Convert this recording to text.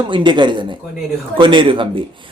ഇന്ത്യക്കാരി തന്നെ, കൊനേരു ഹംപി.